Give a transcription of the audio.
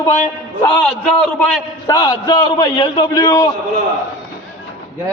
रुपये, 6000 रुपये, 6000 रुपये LW.